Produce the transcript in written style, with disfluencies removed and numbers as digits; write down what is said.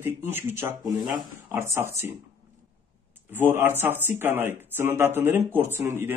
Թե ինչ վիճակ կունենա արցախցին, որ արցախցի կանայք ծննդատներում կորցնեն իրենց։